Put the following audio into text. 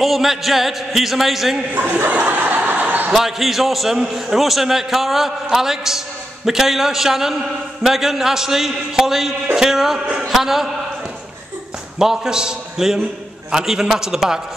All met Jed, he's amazing. Like, he's awesome. We've also met Cara, Alex, Michaela, Shannon, Megan, Ashley, Holly, Kira, Hannah, Marcus, Liam, and even Matt at the back.